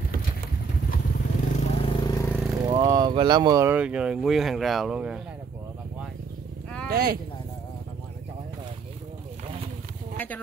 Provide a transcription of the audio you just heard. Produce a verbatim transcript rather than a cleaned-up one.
Wow, cái lá mưa đó, rồi nguyên hàng rào luôn kìa. Cái này là của bà ngoại. Đi. Cái này là bà ngoại nó cho hết rồi, mấy đứa mười mét.